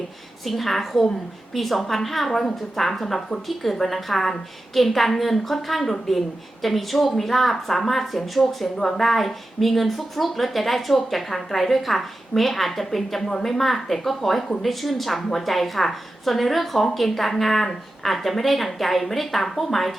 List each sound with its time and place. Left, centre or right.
0.4 s a woman's voice: centre
8.7 s a woman's voice: centre
9.0 s a woman's voice: centre